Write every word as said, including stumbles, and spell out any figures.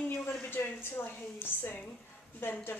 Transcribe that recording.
You're going to be doing Till I Hear You Sing, then.